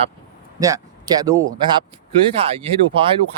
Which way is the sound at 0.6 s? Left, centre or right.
Centre.